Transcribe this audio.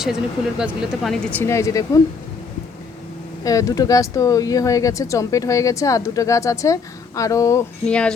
সেজন্য ফুলের গাছগুলোতে পানি দিচ্ছি না। এই যে দেখুন, দুটো গাছ তো ইয়ে হয়ে গেছে, চম্পেট হয়ে গেছে, আর দুটো গাছ আছে, আরও নিয়ে আসবো।